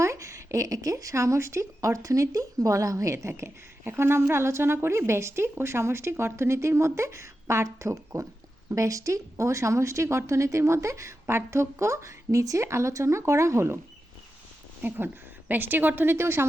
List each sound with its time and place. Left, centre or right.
0.0 s speech: right
14.8 s a woman's voice: right